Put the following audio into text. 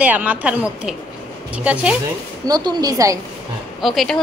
দেয়া মাথার মধ্যে, ঠিক আছে, নতুন ডিজাইন। ওকে, এটা।